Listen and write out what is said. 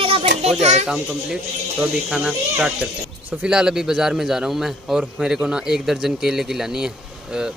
हो जाए काम कंप्लीट। तो अभी खाना स्टार्ट करते हैं। सो फिलहाल अभी बाज़ार में जा रहा हूँ मैं, और मेरे को ना एक दर्जन केले की लानी है।